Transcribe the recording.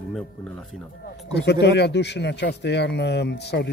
Meu până la final. Jucătorii aduși în această iarnă s-au